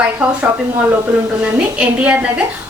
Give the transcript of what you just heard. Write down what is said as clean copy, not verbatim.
White house shopping mall లోపల ఉంటుందండి, ఎన్టీఆర్ నగర్.